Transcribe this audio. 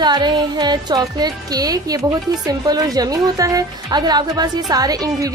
जा रहे हैं चॉकलेट केक। ये बहुत ही सिंपल और यमी होता है। अगर आपके पास ये सारे इंग्रेडिएंट्स।